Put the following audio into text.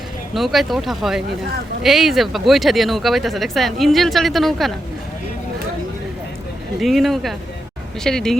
নৌকায় তো ওঠা হয়নি না। এই যে বৈঠা দিয়ে নৌকা বাইতেছে, দেখছেন? ইঞ্জিন চালিত নৌকা না, ডিঙি নৌকা, বিশালি ডিঙি।